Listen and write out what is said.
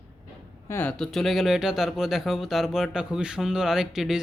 হ্যাঁ, তো চলে গেল এটা। তারপরে দেখাবো তারপরটা খুবই সুন্দর আরেকটি ডিজাইন।